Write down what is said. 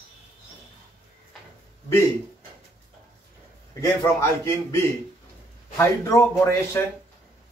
B, again from alkene B, hydroboration.